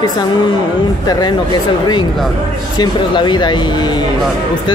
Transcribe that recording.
Pisan un terreno que es el ring, siempre es la vida y usted.